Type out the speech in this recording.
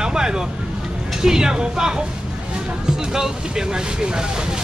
人买无？4粒500块，四颗这边来，这边来。